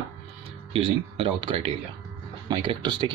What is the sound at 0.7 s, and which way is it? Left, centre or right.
Speech, right.